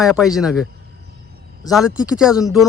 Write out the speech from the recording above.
माया पाहिजे ना ग. झालं ती किती अजून 2.